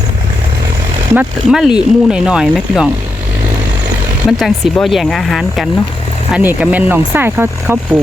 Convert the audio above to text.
มะลิหมู่น้อยๆ แหมพี่น้อง มันจั่งสิบ่แย่งอาหารกันเนาะ อันนี้ก็แม่นน้องชายเขาปลูก